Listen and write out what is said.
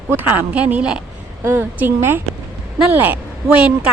กูถามแค่นี้แหละ เออ จริงไหม นั่นแหละ เวรกรรม